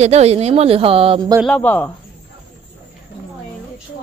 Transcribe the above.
Đâu ni mua lửa họ bờ lo bỏ.